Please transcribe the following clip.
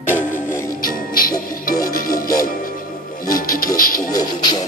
All I wanna do is walk the border your life. Make it last forever. Time.